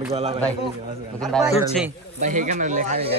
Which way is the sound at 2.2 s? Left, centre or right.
Right.